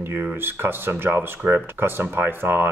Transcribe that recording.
Use custom JavaScript, custom Python.